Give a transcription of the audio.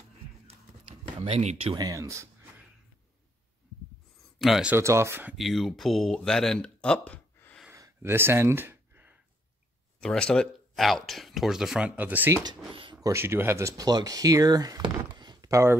I may need two hands. All right, so it's off. You pull that end up, this end, the rest of it out towards the front of the seat. Of course, you do have this plug here to power.